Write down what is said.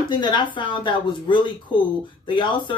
Something that I found that was really cool, they also